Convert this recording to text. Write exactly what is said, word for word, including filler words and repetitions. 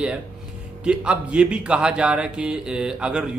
है कि अब ये भी कहा जा रहा है कि अगर।